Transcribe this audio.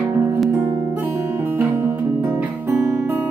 (no speech)